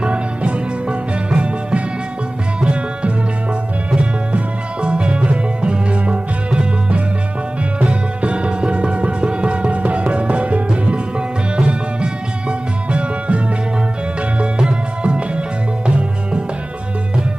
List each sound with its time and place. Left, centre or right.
0.0 s music: right
14.4 s music: right